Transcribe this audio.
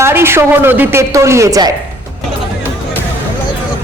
গাড়ি সহ নদীতে তলিয়ে যায়।